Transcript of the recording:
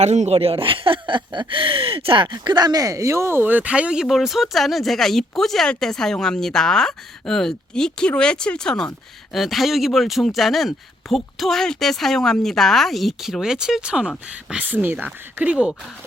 아른거려라. 자, 그 다음에 요 다육이볼 소자는 제가 잎꽂이 할 때 사용합니다. 2kg에 7,000원. 다육이볼 중자는 복토할 때 사용합니다. 2kg에 7,000원. 맞습니다. 그리고